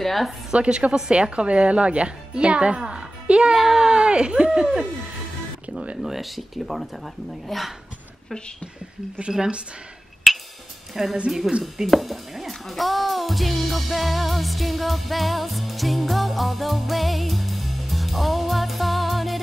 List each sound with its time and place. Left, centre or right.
0.0 s speech: centre
0.5 s speech: right
3.5 s speech: centre
6.0 s speech: centre
9.3 s speech: centre
10.3 s music: centre
10.9 s speech: centre
11.6 s music: centre